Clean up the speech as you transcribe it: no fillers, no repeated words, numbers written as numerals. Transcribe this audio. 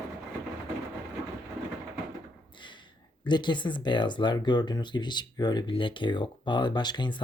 Lekesiz beyazlar, gördüğünüz gibi hiç böyle bir leke yok. Başka insan